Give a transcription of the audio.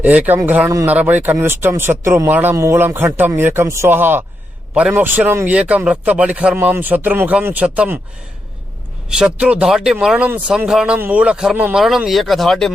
ఏకం గ్రహణం నరబలి కన్విష్టం శత్రు మరణం మూలం కంఠం ఏకం స్వాహ. పరిమోక్షణం ఏకం రక్త బలికర్మం శత్రుముఖం శతం శత్రుధాఢ్య మరణం సంహరణం మూల కర్మ మరణం ఏకధాఢ్య.